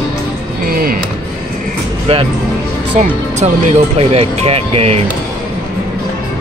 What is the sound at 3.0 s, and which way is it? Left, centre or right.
Speech, right.